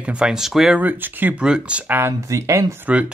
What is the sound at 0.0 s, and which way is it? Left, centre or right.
Speech, right.